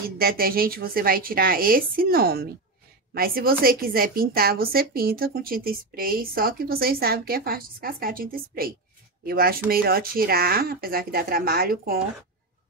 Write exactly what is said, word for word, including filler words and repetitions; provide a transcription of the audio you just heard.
De detergente, você vai tirar esse nome. Mas se você quiser pintar, você pinta com tinta spray, só que vocês sabem que é fácil descascar tinta spray. Eu acho melhor tirar, apesar que dá trabalho, com